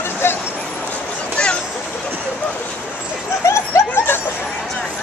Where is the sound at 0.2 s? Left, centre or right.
Left.